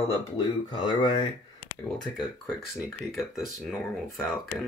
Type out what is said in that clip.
The blue colorway. We'll take a quick sneak peek at this normal Falcon.